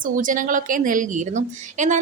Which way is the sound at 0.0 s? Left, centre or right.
Right.